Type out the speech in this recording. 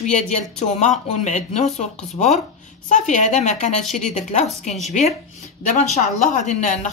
شوية ديال الثومه والمعدنوس والقزبور. صافي هذا ما كان هادشي اللي درت له سكينجبير. دابا ان شاء الله غادي.